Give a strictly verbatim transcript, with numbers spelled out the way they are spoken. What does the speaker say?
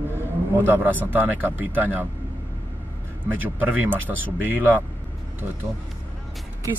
Odabrao sam ta neka pitanja među prvima šta su bila, to je to.